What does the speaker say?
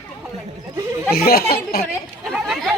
ভিতরে।